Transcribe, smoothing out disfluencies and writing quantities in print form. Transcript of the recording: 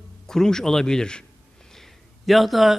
Kurumuş olabilir. Ya da